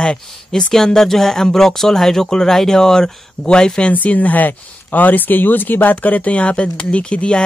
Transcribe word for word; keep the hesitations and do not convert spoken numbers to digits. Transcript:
है। इसके अंदर जो है एम्ब्रोक्सोल हाइड्रोक्लोराइड है और गुआइफेनेसिन है। और इसके यूज की बात करें तो यहाँ पे लिख दिया है।